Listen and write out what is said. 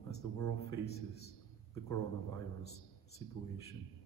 As the world faces the coronavirus situation.